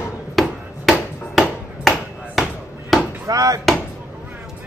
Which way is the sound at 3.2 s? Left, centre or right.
Right.